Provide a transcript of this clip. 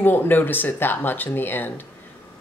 Won't notice it that much in the end.